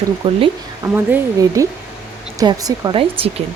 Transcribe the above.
করলেই আমাদের রেডি ক্যাপসি কড়াই চিকেন।